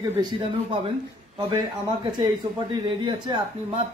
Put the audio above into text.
বেশি দামেও পাবেন। তবে আমার কাছে এই সোফাটি রেডি আছে, আপনি মাত্র